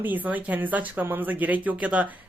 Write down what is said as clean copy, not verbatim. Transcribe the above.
Bir insana kendinizi açıklamanıza gerek yok ya da.